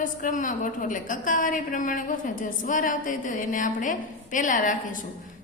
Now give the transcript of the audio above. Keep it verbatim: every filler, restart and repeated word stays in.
ક્રમમાં ગોઠવો એટલે કક્કાવારી પ્રમાણે ગોઠવો. જો સ્વર આવતો હોય તો એને આપણે પહેલા રાખીશું.